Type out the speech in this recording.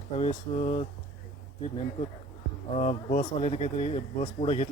त्यावेळेस ते नेमकं बसवाल्याने काहीतरी बस पुढं घेतली.